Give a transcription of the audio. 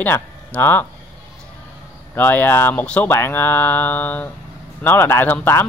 Nè. Đó. Rồi một số bạn nó là đài thơm 8.